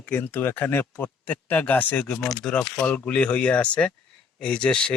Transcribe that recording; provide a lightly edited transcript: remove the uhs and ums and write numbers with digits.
কিন্তু এখানে প্রত্যেকটা গাছে বন্ধুরা ফলগুলি হইয়া আছে। এই যে।